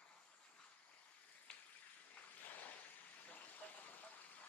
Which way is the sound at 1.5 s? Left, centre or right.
Left.